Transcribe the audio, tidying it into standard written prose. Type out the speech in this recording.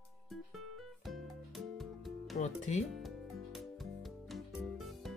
প্ৰতি।